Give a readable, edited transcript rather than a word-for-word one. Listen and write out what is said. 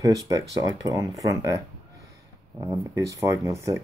Perspex that I put on the front there is 5mm thick.